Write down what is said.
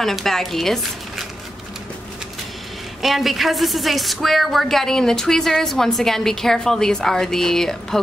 Of baggies. And because this is a square, we're getting the tweezers. Once again, be careful, these are the